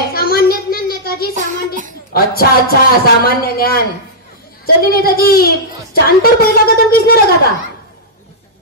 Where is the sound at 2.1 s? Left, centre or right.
Left.